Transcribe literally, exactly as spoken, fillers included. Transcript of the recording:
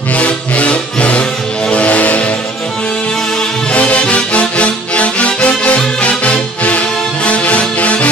(no speech)